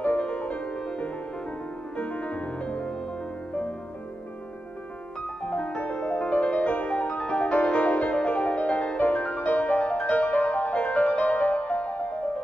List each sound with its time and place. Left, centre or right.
0.2 s music: left
0.7 s music: centre
2.0 s music: left
5.4 s music: centre